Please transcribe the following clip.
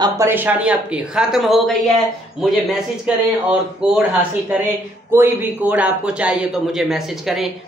अब परेशानी आपकी ख़त्म हो गई है। मुझे मैसेज करें और कोड हासिल करें। कोई भी कोड आपको चाहिए तो मुझे मैसेज करें।